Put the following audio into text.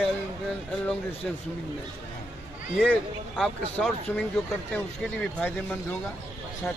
Long distance swimming में। ये आपके शॉर्ट स्विमिंग जो करते हैं उसके लिए भी फायदेमंद होगा।